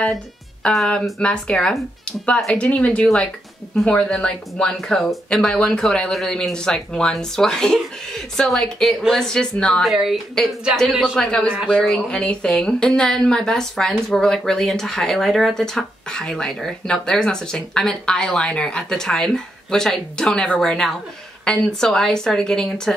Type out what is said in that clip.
Mascara, but I didn't even do like more than like one coat. And by one coat, I literally mean just like one swipe. So like it was just not, it didn't look like I was wearing anything. And then my best friends were like really into highlighter at the time. Highlighter, no, there's no such thing. I meant eyeliner at the time, which I don't ever wear now. And so I started getting into